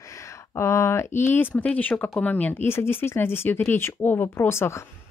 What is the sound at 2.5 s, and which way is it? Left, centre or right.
Speech, left.